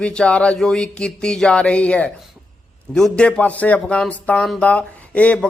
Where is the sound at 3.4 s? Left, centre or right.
Left.